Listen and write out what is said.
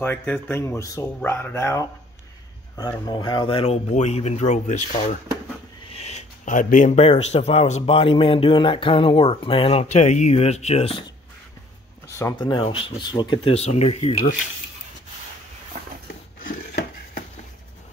Like that thing was so rotted out. I don't know how that old boy even drove this car. I'd be embarrassed if I was a body man doing that kind of work, man. I'll tell you, it's just something else. Let's look at this under here.